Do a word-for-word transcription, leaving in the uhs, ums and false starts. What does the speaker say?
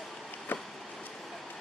(no speech)